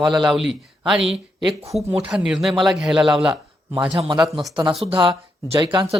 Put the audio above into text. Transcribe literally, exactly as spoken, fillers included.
लावली आणि एक खूप मोठा निर्णय मला घ्यायला लावला. माझ्या मनात नसताना सुद्धा जयकांतचं.